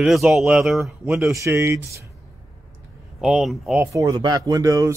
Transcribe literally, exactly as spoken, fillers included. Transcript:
It is all leather, window shades, all, all four of the back windows.